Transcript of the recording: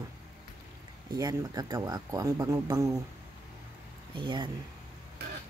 Ayan, magagawa ako ang bango-bango. Ayan.